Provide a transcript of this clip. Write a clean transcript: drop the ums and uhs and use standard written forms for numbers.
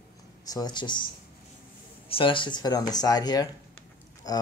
So let's just put it on the side here.